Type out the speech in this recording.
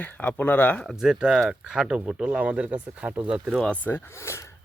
আপনারা যেটা খাটো পটল, আমাদের কাছে খাটো জাতেরও আছে।